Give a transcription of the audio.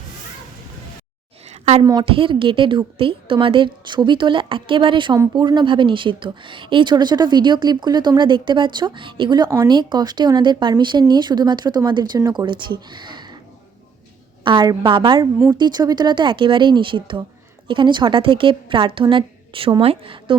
আর মঠের গেটে ঢুকতেই তোমাদের ছবি তোলা একেবারে সম্পূর্ণভাবে নিষিদ্ধ। এই ছোটো ছোটো ভিডিও ক্লিপগুলো তোমরা দেখতে পাচ্ছ, এগুলো অনেক কষ্টে ওনাদের পারমিশন নিয়ে শুধুমাত্র তোমাদের জন্য করেছি। আর বাবার মূর্তির ছবি তোলা তো একেবারেই নিষিদ্ধ। এখানে 6টা থেকে প্রার্থনার সময় তো।